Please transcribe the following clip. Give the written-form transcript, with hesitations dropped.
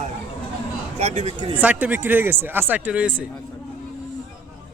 চারটে বিক্রি। চারটে বিক্রি হয়ে গেছে আর চারটে রয়েছে।